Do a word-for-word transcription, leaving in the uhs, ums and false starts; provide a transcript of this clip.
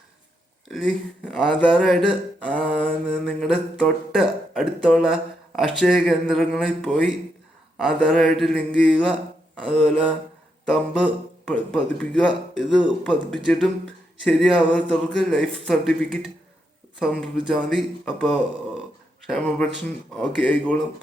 ഈ ആധാറായിട്ട് നിങ്ങളുടെ തൊട്ട് അടുത്തുള്ള അക്ഷയ കേന്ദ്രങ്ങളിൽ പോയി ആധാറായിട്ട് ലിങ്ക് ചെയ്യുക. അതുപോലെ തമ്പ് പ- പതിപ്പിക്കുക. ഇത് പതിപ്പിച്ചിട്ടും ശരിയാവാത്തവർക്ക് ലൈഫ് സർട്ടിഫിക്കറ്റ് സമർപ്പിച്ചാൽ മതി. അപ്പോൾ ക്ഷേമ പെൻഷൻ ഓക്കെ ആയിക്കോളും.